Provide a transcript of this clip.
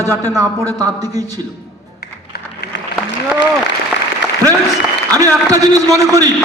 যাতে না পড়ে তার দিকেই ছিল। ফ্রেন্ডস, আমি একটা জিনিস মনে করি।